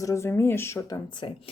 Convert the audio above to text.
Зрозумієш, що там це.